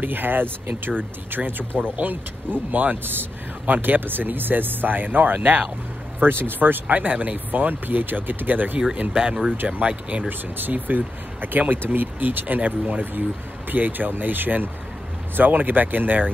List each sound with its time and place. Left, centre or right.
0.0 s speech: right
6.1 s speech: right
6.6 s speech: right
9.7 s speech: right
10.6 s speech: right